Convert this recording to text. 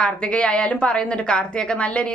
കാർത്തികയായാലും പറയുന്നുണ്ട്, കാർത്തികയൊക്കെ നല്ല